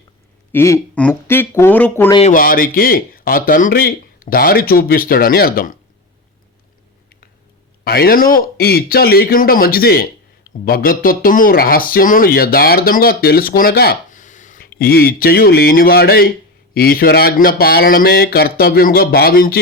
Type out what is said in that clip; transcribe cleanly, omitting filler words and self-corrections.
ఈ ముక్తి కోరుకునే వారికి ఆ తండ్రి దారి చూపిస్తాడని అర్థం. అయినను ఈ ఇచ్చ లేకుండా మంచిదే. భగవత్తత్వము రహస్యమును యథార్థంగా తెలుసుకొనక ఈ ఇచ్చయు లేనివాడై ఈశ్వరాజ్ఞ పాలనమే కర్తవ్యంగా భావించి.